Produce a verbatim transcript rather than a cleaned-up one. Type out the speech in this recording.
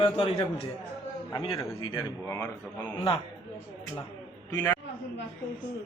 তোর এটা খুলছে। আমি যেটা কইছি এটা দেবো আমার তখন। না না। তুই না।